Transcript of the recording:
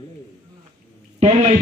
Tonglai.